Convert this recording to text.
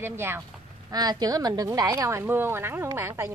Đem vào. Chứ mình đừng để ra ngoài mưa ngoài nắng luôn các bạn, tại.